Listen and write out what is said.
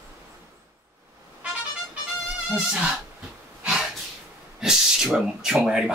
よっしゃ。よし、今日もやります。